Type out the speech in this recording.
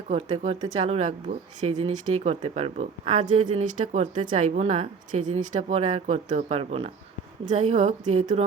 করতে করতে চালু রাখবো সেই জিনিসটাই করতে পারবো, আর যে জিনিসটা করতে চাইবো না সেই জিনিসটা পরে আর করতেও পারবো না। যাই হোক, যেহেতু।